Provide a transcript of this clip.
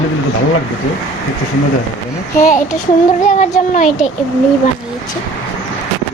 দিলে তো ভালো লাগবে, তো একটু সুন্দর দেখা যাবে, তাই না? হ্যাঁ, এটা সুন্দর দেখার জন্য এটা এমনিই বানিয়েছি।